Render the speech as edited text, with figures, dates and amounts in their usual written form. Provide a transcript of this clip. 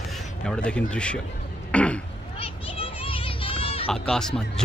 यहाँबाट देखिने दृश्य आकाशमा।